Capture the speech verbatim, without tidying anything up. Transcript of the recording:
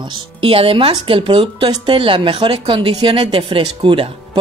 Y además que el producto esté en las mejores condiciones de frescura.